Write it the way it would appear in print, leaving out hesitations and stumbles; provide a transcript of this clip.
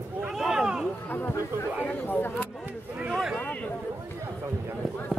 Ja, aber.